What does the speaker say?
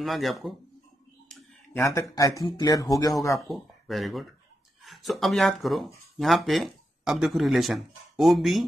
आ गया आपको यहाँ तक? I think clear हो गया होगा आपको। Very good. सो अब याद करो यहाँ पे, अब देखो रिलेशन OB।